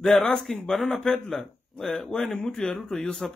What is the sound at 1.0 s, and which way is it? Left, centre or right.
Speech, centre.